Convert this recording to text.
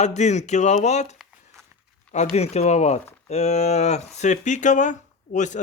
1 кВт. 1 кВт. Це пікова. Ось.